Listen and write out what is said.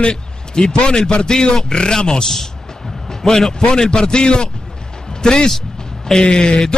Y pone el partido. Ramos. Bueno, pone el partido 3, 2.